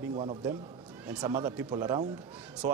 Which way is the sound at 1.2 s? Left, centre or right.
Centre.